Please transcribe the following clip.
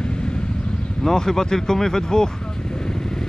No chyba tylko my we dwóch.